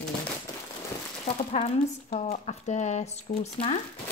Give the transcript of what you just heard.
Chocopans for after school snack.